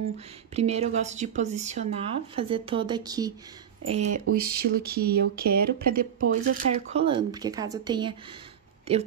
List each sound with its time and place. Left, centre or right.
0.6 s speech: centre
3.9 s speech: right